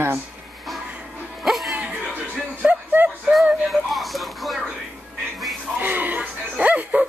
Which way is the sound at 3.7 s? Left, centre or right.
Centre.